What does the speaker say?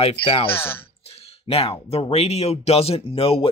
5,000. Now, the radio doesn't know what